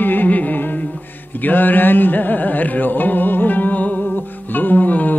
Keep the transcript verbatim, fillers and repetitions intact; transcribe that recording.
Görenler olur.